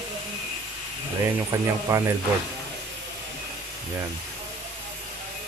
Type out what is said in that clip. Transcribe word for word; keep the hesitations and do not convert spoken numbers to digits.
Ayan yung kanyang panel board. Ayan.